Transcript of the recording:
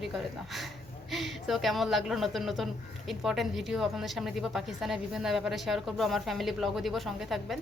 করে না। সো কেমন লাগলো? নতুন নতুন ইম্পর্টেন্ট ভিডিও আপনাদের সামনে দিব, পাকিস্তানের বিভিন্ন ব্যাপারে শেয়ার করবো, আমার ফ্যামিলি ব্লগও দিব, সঙ্গে থাকবেন।